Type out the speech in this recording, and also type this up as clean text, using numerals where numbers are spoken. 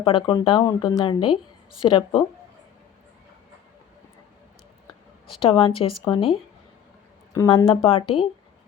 పడకుండా ఉంటుందండి syrup. Stove on చేసుకొని మందపాటి.